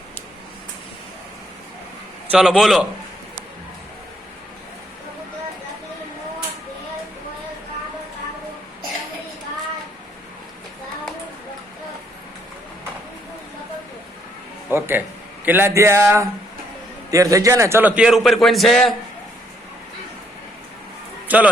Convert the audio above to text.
ચલો બોલો. કબૂતર, ચકલી, મોર, ઢેલ, કોયલ, કાગડો, કાગડો, લંગડી, બાજ, શાહમૃગ, બતક, બુલબુલ, બગડો. ઓકે, કેટલા થયા? 13 થઈ ગયા ને? ચલો, 13 ઉપર કોઈ છે? ચલો.